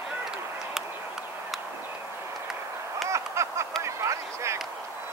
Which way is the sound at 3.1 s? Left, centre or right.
Right.